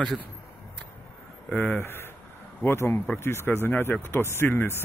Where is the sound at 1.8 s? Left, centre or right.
Left.